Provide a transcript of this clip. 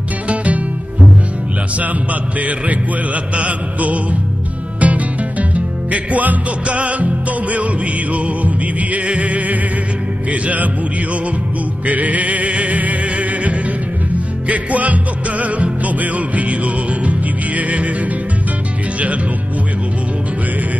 La samba te recuerda tanto que cuando canto me olvido, mi bien, que ya murió tu querer. Que cuando canto me olvido, mi bien, que ya no puedo volver.